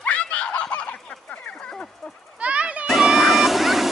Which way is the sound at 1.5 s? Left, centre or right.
Left.